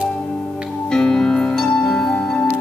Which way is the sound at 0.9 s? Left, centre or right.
Centre.